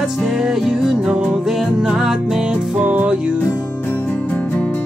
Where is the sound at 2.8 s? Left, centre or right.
Right.